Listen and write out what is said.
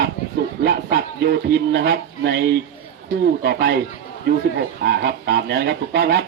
สุรศักดิ์โยธินนะครับ ในคู่ต่อไป U16 ครับตามนี้นะครับถูกต้องครับ